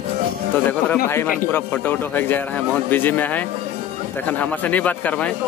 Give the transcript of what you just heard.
तो देखो तो भाई मन पूरा फोटो वोटो फेंक जा रहे हैं, बहुत बिजी में है। तखन हमारे से नहीं बात करवाएं।